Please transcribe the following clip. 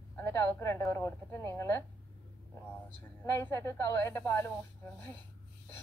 എന്നിട്ട് അവൾക്ക് 2 കവർ കൊടുത്തിട്ട് നിങ്ങള് നൈസായിട്ട് എന്റെ പാല് മോഷ്ടിച്ചു.